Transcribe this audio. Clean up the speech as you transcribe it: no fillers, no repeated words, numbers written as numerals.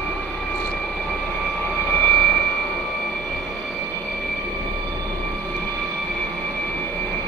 (no speech)